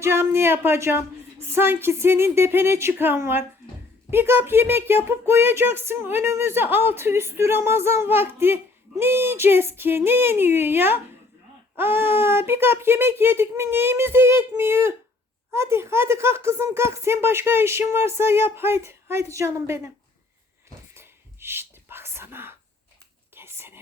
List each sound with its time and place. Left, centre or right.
0.0 s speech: right
20.9 s whispering: right